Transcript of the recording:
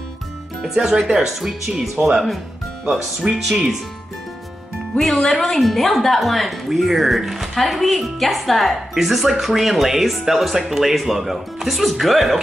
It says right there, sweet cheese. Hold up. Look, sweet cheese. We literally nailed that one. Weird. How did we guess that? Is this like Korean Lay's? That looks like the Lay's logo. This was good.